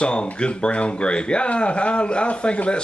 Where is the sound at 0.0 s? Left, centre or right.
Left.